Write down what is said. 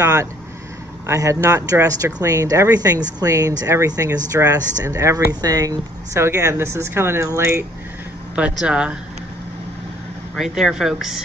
I had not dressed or cleaned. Everything's cleaned, everything is dressed, and everything. So again, this is coming in late, but right there, folks.